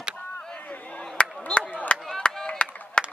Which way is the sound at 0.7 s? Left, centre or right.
Left.